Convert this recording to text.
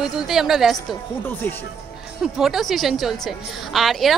তুলতেই আমরা ব্যস্ত, photo session চলছে। আর এরা।